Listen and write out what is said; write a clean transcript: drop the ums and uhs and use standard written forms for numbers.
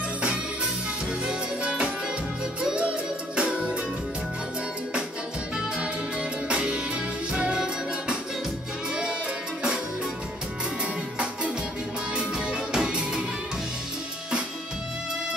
(no speech)